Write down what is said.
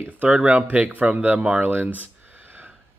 Third round pick from the Marlins.